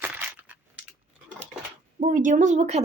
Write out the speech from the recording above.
Bu videomuz bu kadar.